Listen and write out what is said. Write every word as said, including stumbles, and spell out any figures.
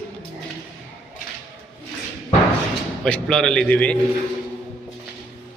First ಫ್ಲೋರಲ್ಲಿ ಇದ್ದೀವಿ.